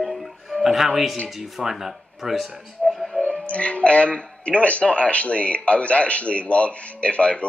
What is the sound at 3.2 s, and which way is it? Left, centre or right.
Speech, left.